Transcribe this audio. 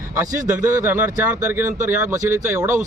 अशीच धगधगत राहणार. 4 तारखेनंतर या मशालीचा एवढा.